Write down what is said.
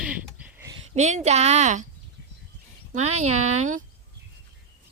นินจา มาหยัง